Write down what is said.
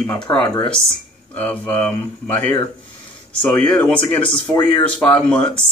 My progress of my hair. So yeah, once again, this is 4 years, 5 months.